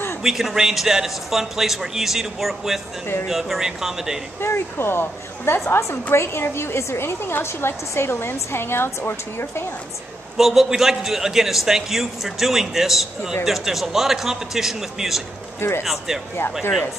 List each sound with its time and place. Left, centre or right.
0.2 s a man's voice: centre
4.4 s a woman's voice: left
10.3 s a man's voice: centre